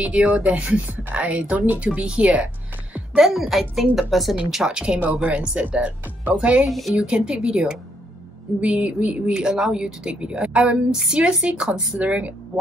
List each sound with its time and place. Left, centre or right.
0.0 s speech: right
3.2 s speech: centre
4.5 s speech: centre; by 6.3 s right
6.7 s speech: centre
7.0 s speech: centre
10.2 s speech: right